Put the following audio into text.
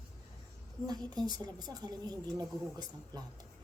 Pag nakita niyo sa labas, akala niyo hindi naghuhugas ng plato.